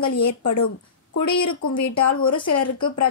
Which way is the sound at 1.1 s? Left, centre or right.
Left.